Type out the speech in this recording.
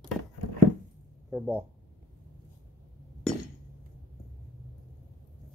Curveball.